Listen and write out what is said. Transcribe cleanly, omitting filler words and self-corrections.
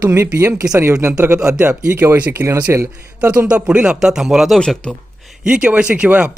तुम्ही PM किसान योजनेअंतर्गत अद्याप eKYC केले नसेल तर तुमचा पुढील हप्ता थांबवला जाऊ शकतो. eKYC शिवाय हप्ता.